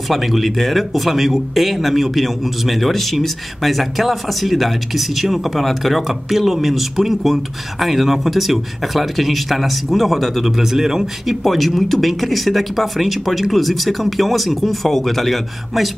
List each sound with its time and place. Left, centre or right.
0.1 s speech: centre
11.4 s speech: centre